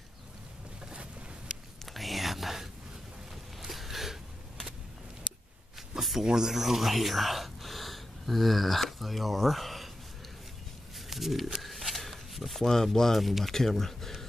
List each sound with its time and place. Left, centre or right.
1.9 s whispering: centre
3.5 s a sound: centre
6.2 s speech: right
6.5 s speech: centre
11.0 s a sound: centre
13.2 s speech: centre
13.5 s speech: centre